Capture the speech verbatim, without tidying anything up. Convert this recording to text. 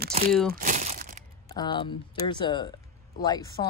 Two. Um, there's a light fawn.